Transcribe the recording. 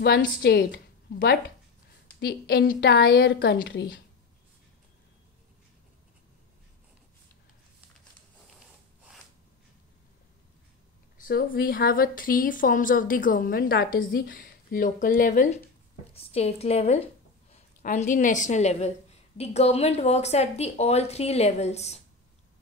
One state, but the entire country. So we have a three forms of the government, that is the local level, state level and the national level. The government works at the all three levels.